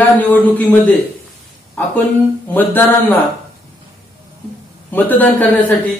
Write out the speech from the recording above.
या निवडणुकीमध्ये आपण मतदारांना मतदान करण्यासाठी.